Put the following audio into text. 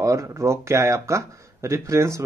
और रॉक क्या है आपका रेफरेंस।